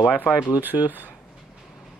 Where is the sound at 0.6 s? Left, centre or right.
Right.